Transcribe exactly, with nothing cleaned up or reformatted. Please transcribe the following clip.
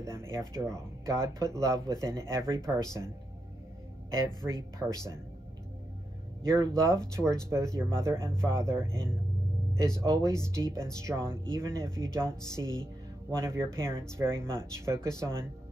Them after all. God put love within every person. Every person. Your love towards both your mother and father in, is always deep and strong, even if you don't see one of your parents very much. Focus on